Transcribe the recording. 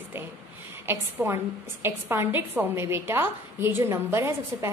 हैं। Expanded form में बेटा ये जो नंबर है सबसे पहले।